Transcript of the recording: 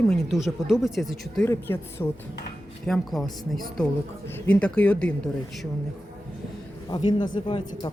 Мені дуже подобається за 4500. Прям класний столик. Він такий один, до речі, у них. А він називається так.